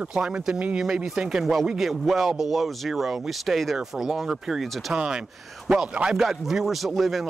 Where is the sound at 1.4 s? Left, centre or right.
Centre.